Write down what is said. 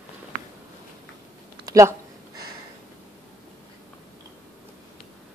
לא.